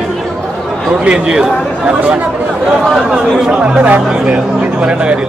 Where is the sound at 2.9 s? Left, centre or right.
Centre.